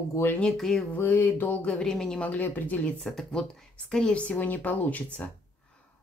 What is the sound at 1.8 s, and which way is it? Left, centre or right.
Speech, centre.